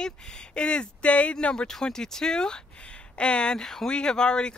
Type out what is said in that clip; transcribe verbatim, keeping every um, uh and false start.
It is day number twenty-two, and we have already